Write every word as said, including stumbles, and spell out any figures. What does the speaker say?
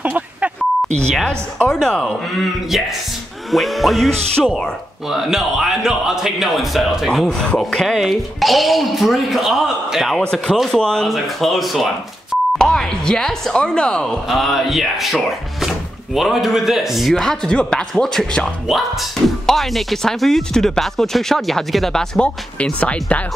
Yes or no? Mm, yes. Wait, are you sure? Well, no, I no, I'll take no instead. I'll take no Oh, instead. okay. Oh, break up! That was a close one. That was a close one. All right, yes or no? Uh, yeah, sure. What do I do with this? You have to do a basketball trick shot. What? All right, Nick, it's time for you to do the basketball trick shot. You have to get that basketball inside that